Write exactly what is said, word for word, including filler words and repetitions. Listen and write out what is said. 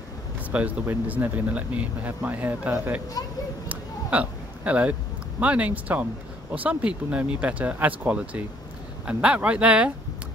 I suppose the wind is never gonna let me have my hair perfect. Oh, hello. My name's Tom, or some people know me better as Quality. And that right there